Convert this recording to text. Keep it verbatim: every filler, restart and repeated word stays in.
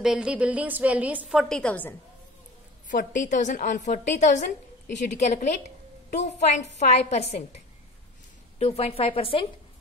Building building's value is forty thousand. forty thousand on forty thousand you should calculate two point five percent. two point five percent.